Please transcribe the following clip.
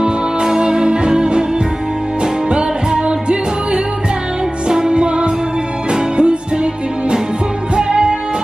But how do you thank someone who's taken you from cradle?